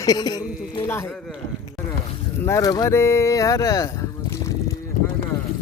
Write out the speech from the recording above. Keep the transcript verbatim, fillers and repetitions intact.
वरून तुटलेला आहे. नर्मदे हर.